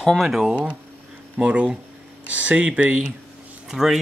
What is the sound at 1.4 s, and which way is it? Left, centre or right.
Speech, right.